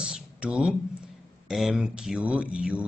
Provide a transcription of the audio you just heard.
2 MQU.